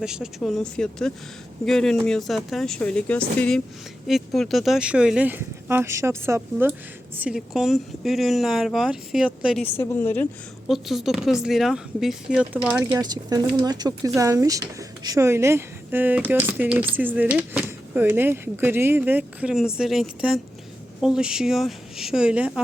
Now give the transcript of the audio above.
Arkadaşlar çoğunun fiyatı görünmüyor zaten. Şöyle göstereyim. Evet, burada da şöyle ahşap saplı silikon ürünler var. Fiyatları ise bunların 39 lira bir fiyatı var. Gerçekten de bunlar çok güzelmiş. Şöyle göstereyim sizlere. Böyle gri ve kırmızı renkten oluşuyor. Şöyle.